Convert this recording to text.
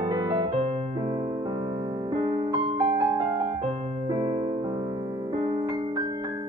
(no speech)